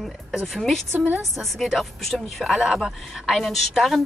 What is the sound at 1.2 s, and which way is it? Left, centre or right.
A woman's voice, centre.